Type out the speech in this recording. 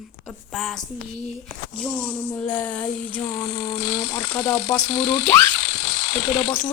Abbasi canım lali canım. Arkada bas vurur. Arkada bas vurur.